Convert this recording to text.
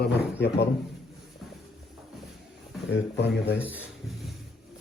Yapalım. Evet, banyodayız.